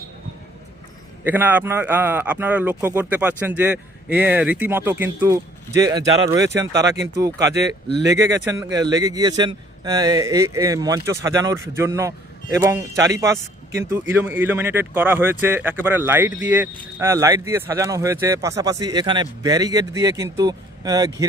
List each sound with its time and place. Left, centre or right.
1.2 s a man's voice: centre
7.4 s speech: right
8.2 s a man's voice: centre